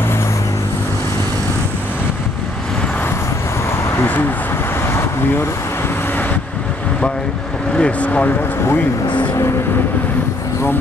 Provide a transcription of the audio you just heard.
This is near by a place called as Hoynes. From